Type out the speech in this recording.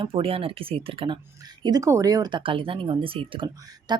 பொடியாக நறுக்கி சேர்த்துருக்கேன். இதுக்கு ஒரே ஒரு தக்காளி தான் நீங்கள் வந்து சேர்த்துக்கணும்.